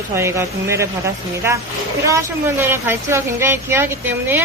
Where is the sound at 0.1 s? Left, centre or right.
Centre.